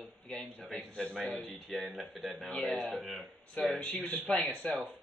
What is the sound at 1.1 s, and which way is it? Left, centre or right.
Speech, centre.